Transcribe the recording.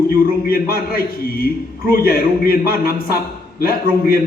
อยู่โรงเรียนบ้านไร่ขี ครูใหญ่โรงเรียนบ้านน้ำซับและโรงเรียน